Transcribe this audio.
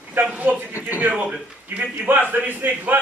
І там хлопці ті в тюрмі роблять. І ваш замісник два.